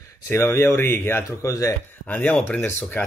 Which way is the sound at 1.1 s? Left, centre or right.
Left.